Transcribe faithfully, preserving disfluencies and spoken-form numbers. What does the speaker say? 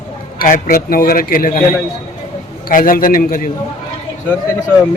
काय प्रयत्न वगैरे केले का नाही? काय झालं होतं नेमकं तिथं? सर, त्यांनी स-